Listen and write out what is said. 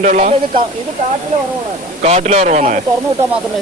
ഇത് കാട്ടിലെ ഉറവാണ്. കാട്ടിലെ ഉറവാണ്. തുറന്നു വിട്ടാൽ മാത്രമേ.